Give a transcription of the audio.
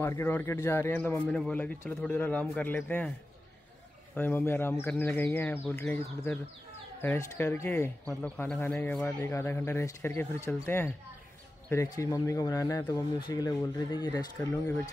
Market वार्केट जा रहे हैं तो मम्मी ने बोला कि चलो थोड़ी देर आराम कर लेते हैं। तो मम्मी आराम करने लग गई हैं, बोल रही हैं कि थोड़ी देर रेस्ट करके, मतलब खाना खाने के बाद एक आधा घंटा रेस्ट करके फिर चलते हैं। फिर एक चीज़ मम्मी को बनाना है तो मम्मी उसी के लिए बोल रही थी कि रेस्ट कर लूँगी फिर।